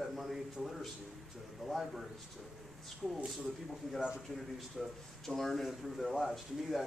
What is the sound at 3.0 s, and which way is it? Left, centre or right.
Speech, centre.